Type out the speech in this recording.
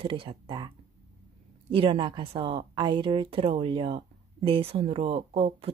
들으셨다. 일어나 가서 아이를 들어 올려 네 손으로 꼭